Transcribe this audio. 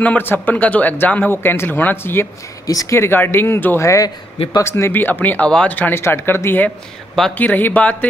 Number 56 का जो exam है वो कैंसिल होना चाहिए। इसके रिगार्डिंग जो है विपक्ष ने भी अपनी आवाज़ उठानी स्टार्ट कर दी है। बाकी रही बात।